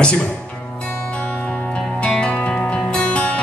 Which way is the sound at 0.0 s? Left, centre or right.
Left.